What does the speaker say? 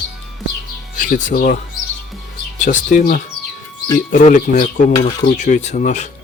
Шліцева частина і ролик, на якому накручується наш.